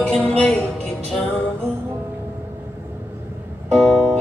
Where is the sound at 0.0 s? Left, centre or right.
Centre.